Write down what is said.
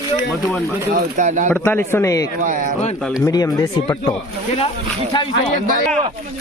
4801, medium દેશી પટ્ટો.